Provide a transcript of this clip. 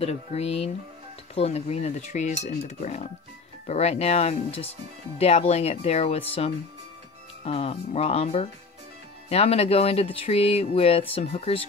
Bit of green to pull in the green of the trees into the ground. But right now I'm just dabbling it there with some raw umber. Now I'm going to go into the tree with some Hooker's